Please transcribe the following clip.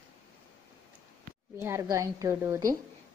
We are going to do the